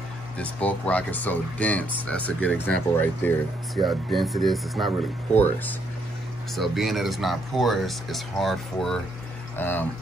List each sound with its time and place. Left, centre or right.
0.4 s speech: centre